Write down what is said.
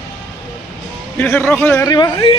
Mira ese rojo de arriba. ¡Ay!